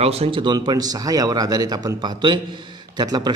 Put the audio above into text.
सराव संच 2.6 यावर आधारित आपण पाहतोय. त्यातला प्रश्न.